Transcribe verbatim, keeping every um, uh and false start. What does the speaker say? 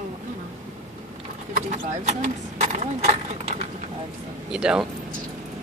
I don't know. fifty-five cents? Where do I get fifty-five cents? You don't.